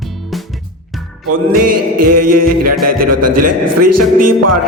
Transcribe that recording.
1/7/2025 Sreesakthi.